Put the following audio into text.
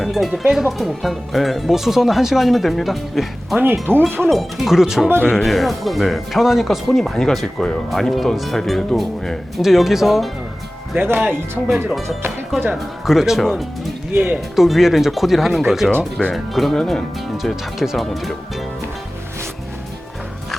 그러니까 이제 빼도 박도 못한 거야. 예, 뭐 수선은 1시간이면 됩니다. 예. 아니 너무 편해. 어떻게 그렇죠. 예, 예. 청바지 이렇게 편할 수가 네, 편하니까 손이 많이 가실 거예요. 안 입던 스타일이라도. 예. 이제 여기서 내가 이 청바지를 어차피 할 거잖아. 그렇죠. 그러면 이 위에 또 위에를 이제 코디를 하는 거죠. 그렇지. 네. 그러면은 이제 자켓을 한번 드려볼게요.